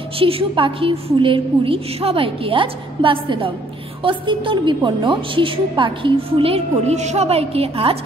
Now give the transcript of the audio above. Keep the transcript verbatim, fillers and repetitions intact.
শিশু, পাখি, ফুলের কুড়ি সবাইকে আজ বাঁচতে দাও। অস্তিত্ব বিপন্ন শিশু, পাখি, ফুলের কড়ি সবাইকে আজ।